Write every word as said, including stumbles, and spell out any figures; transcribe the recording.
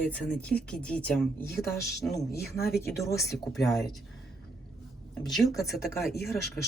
Не тільки дітям, їх, даже, ну, їх навіть і дорослі купляють. Бджілка — це така іграшка.